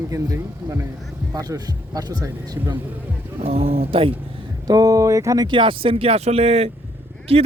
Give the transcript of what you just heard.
কেন্দ্রেই, মানে পার্শ্ব সাইডে শিবরামপুর। ও তাই। তো এখানে কি আসছেন কি আসলে কি?